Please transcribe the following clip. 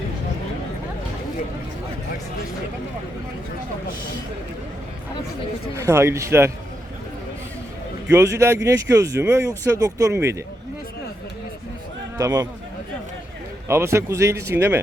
Hayırlı işler. Gözlüler güneş gözlüğü mü yoksa doktor mu verdi? Güneş gözlüğü, güneş. Tamam. Ama sen kuzeylisin değil mi?